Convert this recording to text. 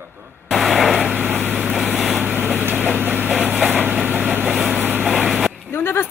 De unde aveați?